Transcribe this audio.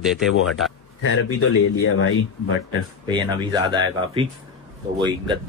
थे वो हटा। थेरेपी तो ले लिया भाई, बट पेन अभी ज़्यादा है काफ़ी, तो वही गद्दे।